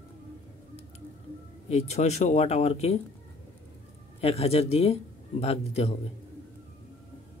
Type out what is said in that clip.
এই 600 ওয়াট আওয়ারকে 1000 দিয়ে ভাগ দিতে হবে।